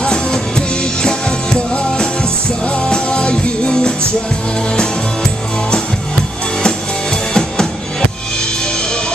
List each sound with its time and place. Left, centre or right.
0.0 s music: centre
2.6 s music: left